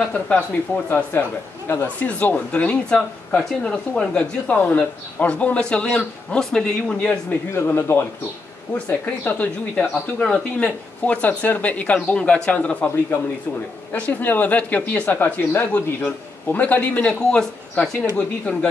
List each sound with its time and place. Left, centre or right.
0.8 s a man's voice: left
7.5 s a man's voice: left